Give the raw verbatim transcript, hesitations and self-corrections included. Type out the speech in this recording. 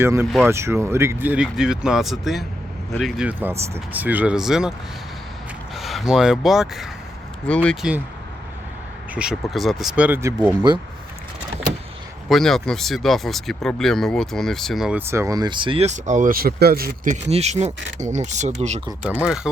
Я не бачу. Рік, рік дев'ятнадцятий. Рік дев'ятнадцятий. Свіжа резина. Має бак великий. Що ще показати? Спереді бомби. Понятно, всі дафовські проблеми, от вони всі на лице, вони всі є, але ж опять же технічно воно все дуже круте. Має.